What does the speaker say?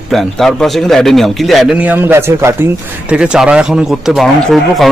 Plant. তার পাশে কিন্তু অ্যাডেনিয়াম, কিন্তু অ্যাডেনিয়াম গাছের কাটিং থেকে চারা এখন করতে বারণ করবো, কারণ।